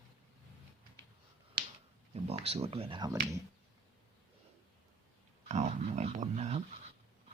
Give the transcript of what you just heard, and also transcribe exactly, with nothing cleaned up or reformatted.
จะบอกสูตรด้วยนะครับวันนี้ เอาหน่วยบนนะครับ